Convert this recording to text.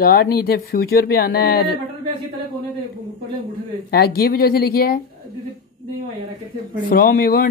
Start नहीं, इत्थे future पे आना है। बटन पे सी तले कोने ते ऊपरले अंगूठे ते। है गिव जो इत्थे लिखी है। नहीं हो यार, कित्थे? From event.